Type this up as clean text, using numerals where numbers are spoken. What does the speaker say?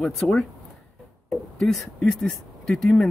Zoll. Das ist die Dimension.